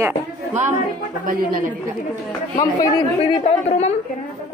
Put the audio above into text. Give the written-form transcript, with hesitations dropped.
Ma'am, pabalyo na la dida. Ma'am, pwede pa otro, ma'am?